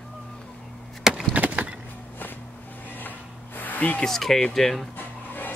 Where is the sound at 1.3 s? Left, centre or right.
Right.